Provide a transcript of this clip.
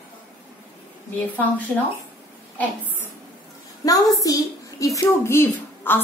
Be a function of x. Now see, if you give a